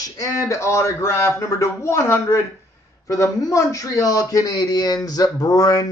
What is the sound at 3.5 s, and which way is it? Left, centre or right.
Speech, left.